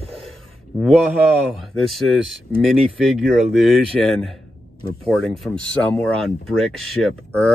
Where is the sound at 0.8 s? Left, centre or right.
Centre.